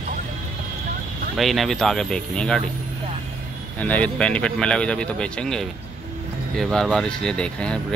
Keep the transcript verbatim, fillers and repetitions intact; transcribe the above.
भाई इन्हें भी तो आगे बेचनी है गाड़ी, इन्हें भी बेनिफिट मिलेगा जब तो बेचेंगे भी। ये बार बार इसलिए देख रहे हैं।